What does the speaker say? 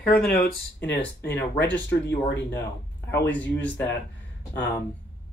Pair the notes in a register that you already know. I always use that.